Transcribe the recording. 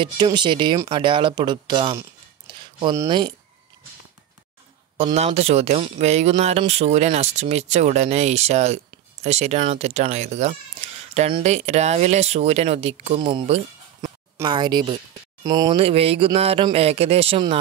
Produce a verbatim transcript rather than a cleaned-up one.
തെറ്റും ശരിയും അടയാളപ്പെടുത്താം. ഒന്ന്, ഒന്നാമത്തെ ചോദ്യം, വൈകുന്നേരം സൂര്യൻ അസ്തമിച്ച ഉടനെ ഇശാ. അത് ശരിയാണോ തെറ്റാണോ എഴുതുക. രണ്ട്, രാവിലെ സൂര്യൻ ഉദിക്കും മുമ്പ് മഗ്‌രിബ്. മൂന്ന്, വൈകുന്നേരം ഏകദേശം.